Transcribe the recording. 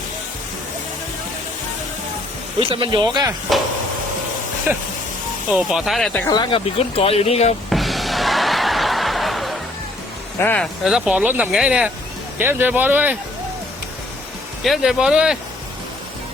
อุ้ยแต่มันโยกอะ โอ้พอท้ายแต่ข้างล่างกับมีกุ้นเกาะอยู่นี่ครับ แล้วถ้าพอล้นทำไงเนี่ย เกมช่วยพอด้วย เกมช่วยพอด้วย